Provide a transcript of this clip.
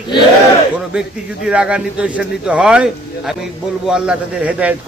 কোনো ব্যক্তি যদি রাগান্বিত ঈর্ষান্বিত হয়, আমি বলবো আল্লাহ তাদের হেদায়েত।